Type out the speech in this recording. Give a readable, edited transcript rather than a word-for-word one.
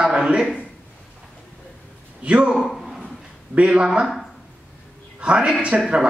कारणले यो बेलामा हरेक क्षेत्रबाट।